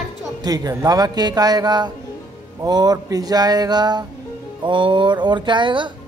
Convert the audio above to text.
ठीक है, लावा केक आएगा और पिज़्ज़ा आएगा और क्या आएगा?